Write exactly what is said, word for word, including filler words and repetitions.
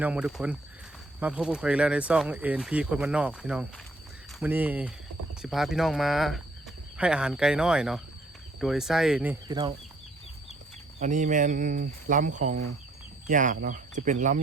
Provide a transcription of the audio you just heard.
น้องหมดทุกคน มาพบกับข่อยอีกแล้วในซ่อง เอ็น พี คนบ้านนอกพี่น้อง มื้อนี้สิพาพี่น้องมา ให้อาหารไก่น้อยเนาะ โดยไส้นี่พี่น้อง อันนี้แมนล้ำของ หญ้าเนาะจะเป็นล้ำ